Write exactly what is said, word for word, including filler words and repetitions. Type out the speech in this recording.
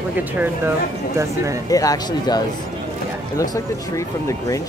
Like a turd though, doesn't it? It actually does. Yeah. It looks like the tree from The Grinch.